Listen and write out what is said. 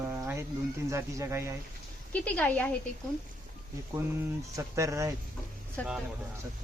आहेत, दोन तीन जातीच्या गायी आहेत. किती गायी आहेत एकूण? एकूण 70 आहेत. 70. 70.